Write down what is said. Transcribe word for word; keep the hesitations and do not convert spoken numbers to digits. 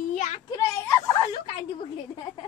ଆଖିର ମଲୁ କାନ୍ଦି ପକେଇଲା।